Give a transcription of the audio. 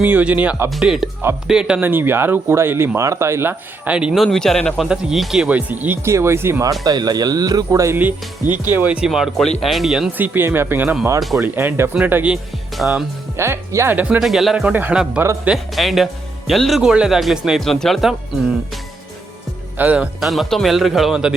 ಯೋಜನೆಯ ಅಪ್ಡೇಟನ್ನು ನೀವು ಯಾರೂ ಕೂಡ ಇಲ್ಲಿ ಮಾಡ್ತಾ ಇಲ್ಲ. ಆ್ಯಂಡ್ ಇನ್ನೊಂದು ವಿಚಾರ ಏನಪ್ಪ ಅಂತಂದರೆ eKYC ಮಾಡ್ತಾ ಇಲ್ಲ. ಎಲ್ಲರೂ ಕೂಡ ಇಲ್ಲಿ eKYC ಮಾಡ್ಕೊಳ್ಳಿ ಆ್ಯಂಡ್ NCPI ಮ್ಯಾಪಿಂಗನ್ನು ಮಾಡ್ಕೊಳ್ಳಿ. ಆ್ಯಂಡ್ ಡೆಫಿನೆಟಾಗಿ ಎಲ್ಲರ ಅಕೌಂಟಿಗೆ ಹಣ ಬರುತ್ತೆ. ಆ್ಯಂಡ್ ಎಲ್ರಿಗೂ ಒಳ್ಳೇದಾಗಲಿ ಸ್ನೇಹಿತರು ಅಂತ ಹೇಳ್ತಾ, ನಾನು ಮತ್ತೊಮ್ಮೆ ಎಲ್ರಿಗೂ ಹೇಳುವಂಥದ್ದು.